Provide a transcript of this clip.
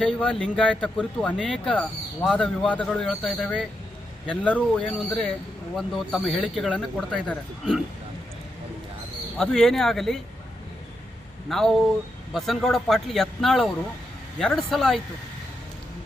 ವೀರಶೈವ ಲಿಂಗಾಯತ ಕುರಿತು ಅನೇಕ ವಾದ ವಿವಾದಗಳು ಹೇಳ್ತಾ ಇದ್ದಾವೆ. ಎಲ್ಲರೂ ಏನು ಅಂದರೆ ಒಂದು ತಮ್ಮ ಹೇಳಿಕೆಗಳನ್ನು ಕೊಡ್ತಾ ಇದ್ದಾರೆ. ಅದು ಏನೇ ಆಗಲಿ, ನಾವು ಬಸನಗೌಡ ಪಾಟೀಲ್ ಯತ್ನಾಳ್ ಅವರು ಎರಡು ಸಲ ಆಯಿತು.